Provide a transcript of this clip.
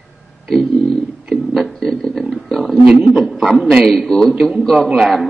Cái gì kính bạch những thực phẩm này của chúng con làm.